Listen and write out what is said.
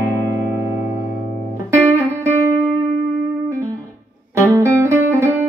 (no speech)